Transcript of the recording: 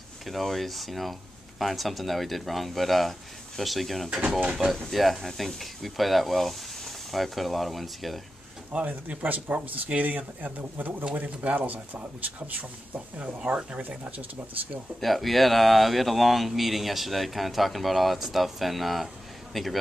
Could always, find something that we did wrong, but especially giving up the goal. But yeah, I think we play that well. Probably put a lot of wins together. Well, I mean, the impressive part was the skating and the winning the battles, I thought, which comes from the heart and everything, not just about the skill. Yeah, we had a long meeting yesterday, kind of talking about all that stuff, and I think it really.